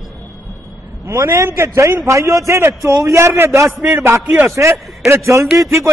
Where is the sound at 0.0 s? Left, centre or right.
Centre.